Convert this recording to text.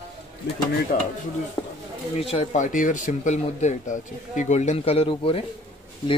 দেখুন, এটা শুধু আমি চাই party wear simple মধ্যে এটা আছে কি গোল্ডেন কালার উপরে।